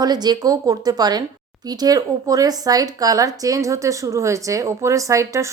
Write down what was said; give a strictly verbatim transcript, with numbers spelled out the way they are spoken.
তাহলে যে কেউ করতে পারেন। পিঠের উপরের side colour change হতে শুরু হয়েছে, উপরের সাইডটা।